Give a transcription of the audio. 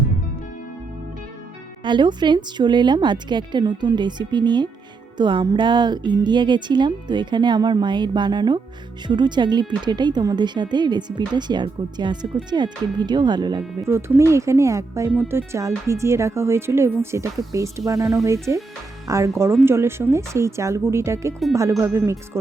Hello friends, চলে এলাম আজকে একটা নতুন রেসিপি নিয়ে। তো আমরা ইন্ডিয়া গেছিলাম, তো এখানে আমার মায়ের বানানো সরু চাকলি পিঠেটাই তোমাদের সাথে রেসিপিটা শেয়ার করছি। আশা করছি আজকের ভিডিও ভালো লাগবে। প্রথমেই এখানে এক পাই মতো চাল ভিজিয়ে রাখা হয়েছিল এবং সেটাকে পেস্ট বানানো হয়েছে। আর গরম জলের সঙ্গে সেই চাল গুঁড়িটাকে খুব ভালোভাবে মিক্স।